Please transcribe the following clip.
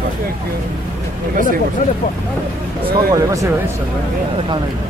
S'ka gole, më se hiç. Edhe tani.